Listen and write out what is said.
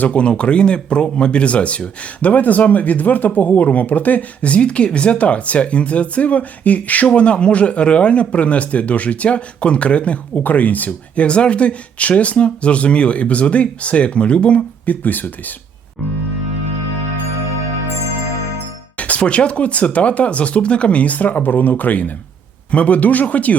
Закону України про мобілізацію. Давайте з вами відверто поговоримо про те, звідки взята ця ініціатива і що вона може реально принести до життя конкретних українців. Як завжди, чесно, зрозуміло і без води, все як ми любимо. Підписуйтесь. Спочатку цитата заступника міністра оборони України. Ми би дуже хотіли,